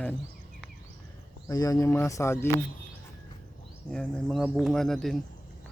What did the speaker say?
Ayan yung mga saging. Ayan, may mga bunga na din.